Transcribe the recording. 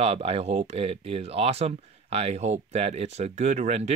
I hope it is awesome. I hope that it's a good rendition.